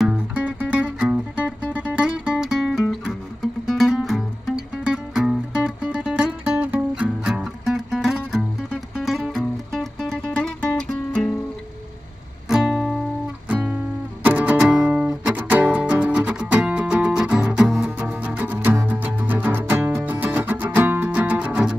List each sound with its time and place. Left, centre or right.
0.5 s music: centre
4.6 s music: centre
7.6 s music: centre
10.3 s music: centre
12.4 s music: centre
13.5 s music: centre
14.6 s music: centre